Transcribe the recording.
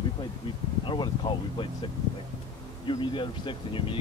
I don't know what it's called. We played six, like you and me together for six, and you and me.